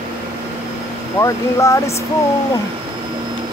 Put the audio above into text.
Parking lot is full.